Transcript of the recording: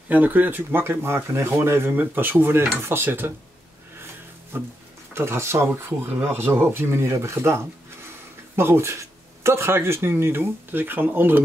Ja, dan kun je het natuurlijk makkelijk maken en gewoon even met een paar schroeven even vastzetten. Maar dat zou ik vroeger wel zo op die manier hebben gedaan. Maar goed, dat ga ik dus nu niet doen. Dus ik ga een andere